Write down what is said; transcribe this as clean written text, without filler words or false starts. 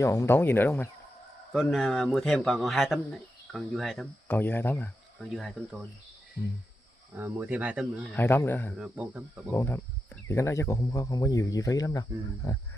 Chứ không tốn gì nữa đúng không anh? Còn mua thêm còn 2 tấm đấy, còn dư 2 tấm. Còn dư 2 tấm à? Còn dư 2 tấm tôn. Ừ. Mua thêm 2 tấm nữa. 2 tấm nữa hả? 4 tấm. 4 tấm. Thì cái đó chắc cũng không có nhiều chi phí lắm đâu. Ừ. À.